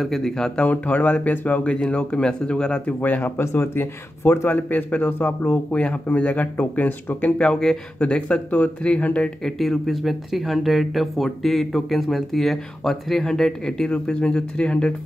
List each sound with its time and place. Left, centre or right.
0.0 s speech: centre
0.6 s speech: left
3.0 s speech: left
3.3 s speech: left
7.3 s speech: centre
9.4 s speech: centre